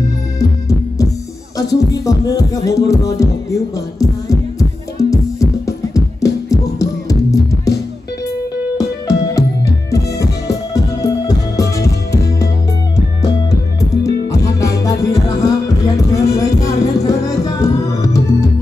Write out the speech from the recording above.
ช่วงนี้ต่อเนื่องครับผมรอดอกนิ้วบาน ท่านใดได้ที่แล้วฮะเรียนเชิญเลยจ้าเรียนเชิญเลยจ้า